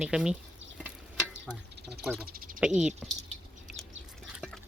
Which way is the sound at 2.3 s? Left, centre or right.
Right.